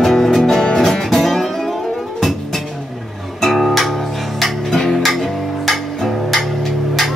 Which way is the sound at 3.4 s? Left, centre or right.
Centre.